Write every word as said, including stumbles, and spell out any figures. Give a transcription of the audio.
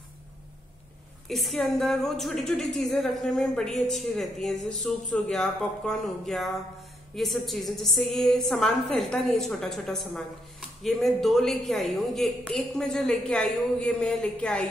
इसके अंदर वो छोटी छोटी चीजें रखने में बड़ी अच्छी रहती हैं, जैसे सूप्स हो गया, पॉपकॉर्न हो गया, ये सब चीजें, जिससे ये सामान फैलता नहीं है, छोटा छोटा सामान। ये मैं दो लेके आई हूँ। ये एक मैं जो लेके आई हूँ, ये मैं लेके आई।